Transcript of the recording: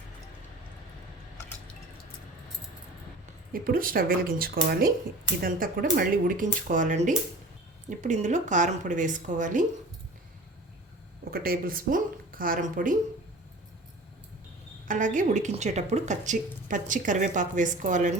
ఇప్పుడు స్టవ్ వెలిగించుకోవాలి. ఇదంతా కూడా మళ్ళీ ఉడికించుకోవాలండి. ఇప్పుడు ఇందులో కారం పొడి వేసుకోవాలి. 1 టేబుల్ స్పూన్ కారం పొడి. అలాగే ఉడికించేటప్పుడు పచ్చి కరివేపాకు వేసుకోవాలండి.